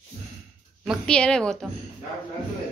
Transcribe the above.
मकती है रे वो तो।